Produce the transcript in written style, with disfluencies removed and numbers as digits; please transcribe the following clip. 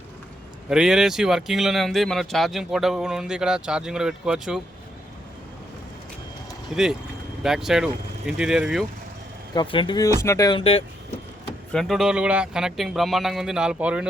Rear AC వర్కింగ్లోనే ఉంది. మన charging port కూడా ఉంది ఇక్కడ, ఛార్జింగ్ కూడా పెట్టుకోవచ్చు. ఇది back side interior view. ఇక ఫ్రంట్ వ్యూ చూసినట్టే ఉంటే ఫ్రంట్ డోర్లు కూడా కనెక్టింగ్ బ్రహ్మాండంగా ఉంది. నాలుగు పవర్ విండో.